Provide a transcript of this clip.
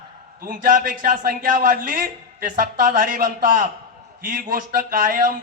तुमच्यापेक्षा संख्या वाढली ते सत्ताधारी बनतात. ही गोष्ट कायम.